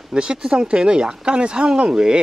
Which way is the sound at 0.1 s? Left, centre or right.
Right.